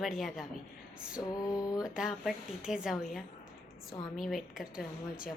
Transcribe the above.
या गावी. सो आता आपण तिथे जाऊया. सो आम्ही वेट करतोय अमोलच्या.